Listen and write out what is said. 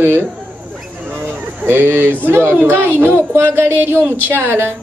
Mulamu ng'alina okwagala eri omukyala.